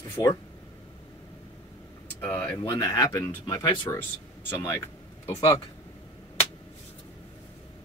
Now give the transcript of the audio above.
Before. And when that happened, my pipes froze. So I'm like, oh fuck.